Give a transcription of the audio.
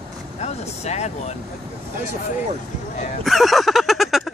That was a sad one. That was a Ford. Yeah.